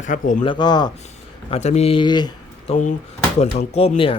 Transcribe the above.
ครับผมแล้วก็ อาจจะมีตรงส่วนของก้มเนี่ย